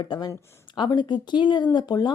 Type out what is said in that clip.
அவனுக்கு கீழிருந்த.